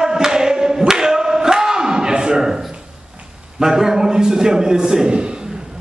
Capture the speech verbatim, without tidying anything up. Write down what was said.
Day will come. Yes, sir. My grandmother used to tell me this thing.